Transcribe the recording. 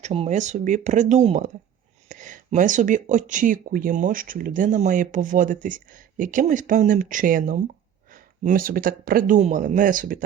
Що ми собі придумали. Ми собі очікуємо, що людина має поводитись якимось певним чином. Ми собі так придумали, ми собі так.